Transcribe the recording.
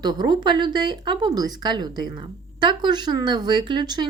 То група людей або близька людина. Також не виключені.